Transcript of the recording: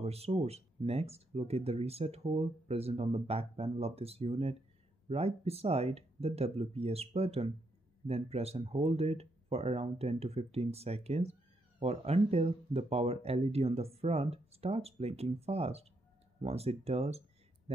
Source. Next, locate the reset hole present on the back panel of this unit right beside the WPS button. Then press and hold it for around 10 to 15 seconds or until the power LED on the front starts blinking fast. Once it does,